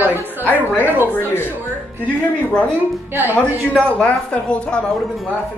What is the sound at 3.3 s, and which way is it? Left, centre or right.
Speech, centre.